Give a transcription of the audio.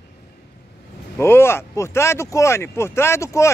Boa! Por trás do cone, por trás do cone.